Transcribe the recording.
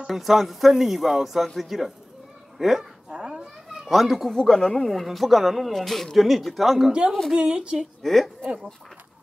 Nsanze se niba usanze ngira eh? Kwandi kuvugana n'umuntu, mvugana n'umuntu, ibyo ni igitangaza. Njye nkubwiye iki? Eh? Ego.